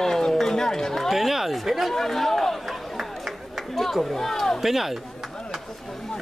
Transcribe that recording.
Penal. Penal. ¿Penal? ¿Qué cobró? Penal.